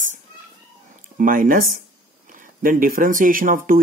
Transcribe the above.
Minus, then differentiation of 2.